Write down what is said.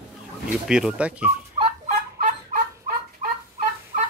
E o peru tá aqui.